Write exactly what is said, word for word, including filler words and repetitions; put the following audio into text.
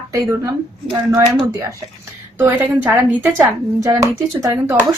আটটাই ধরলাম, নয়ের মধ্যে আসে। তো এটা কিন্তু যারা নিতে চান, যারা নিতে ইচ্ছুক, তারা কিন্তু অবশ্যই।